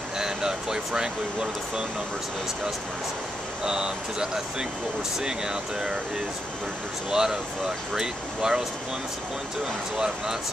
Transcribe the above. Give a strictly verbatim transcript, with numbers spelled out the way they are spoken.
And uh, quite frankly, what are the phone numbers of those customers? Because um, I, I think what we're seeing out there is there, there's a lot of uh, great wireless deployments to point to, and there's a lot of not so